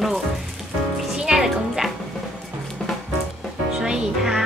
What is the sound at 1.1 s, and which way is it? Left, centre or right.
Music, centre.